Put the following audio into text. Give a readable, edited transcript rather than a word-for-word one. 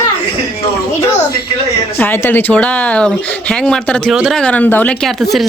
ಆಯ್ತಲ್ಲ, ನೀ ಚೋಡ ಹೆಂಗೆ ಮಾಡ್ತಾರ ಅಂತ ಹೇಳಿದ್ರಾಗ ನಂದು ಅವಲಕ್ಕಿ ಆಗ್ತದೆ ಸರಿ.